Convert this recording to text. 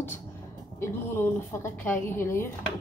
Ilmuhuna uu nafaqo kaaga helayo.